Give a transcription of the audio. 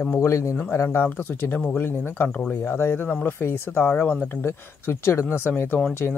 മുകളിൽ നിന്നും രണ്ടാമത്തെ സ്വിച്ചിന്റെ മുകളിൽ നിന്നും കൺട്രോൾ ചെയ്യുക. അതായത് നമ്മൾ ഫേസ് താഴെ വന്നിട്ടുണ്ട്, സ്വിച്ച് ഇടുന്ന സമയത്ത് ഓൺ ചെയ്യുന്ന.